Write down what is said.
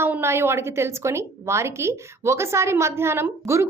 ఉన్నాయో అడిగి తెలుసుకొని వారికి ఒకసారి మధ్యాహ్నం గురు.